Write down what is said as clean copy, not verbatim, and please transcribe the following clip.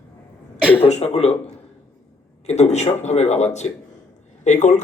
এই প্রশ্নগুলো কিন্তু ভীষণভাবে ভাবাচ্ছে। এই কলকাতা।